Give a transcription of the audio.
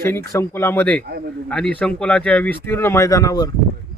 शैक्षणिक संकुलामध्ये आणि संकुलाच्या विस्तीर्ण मैदानावर.